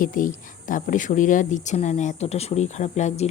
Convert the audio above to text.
খেতেই। তারপরে শরীরে আর দিচ্ছে না, এতটা শরীর খারাপ লাগছিল।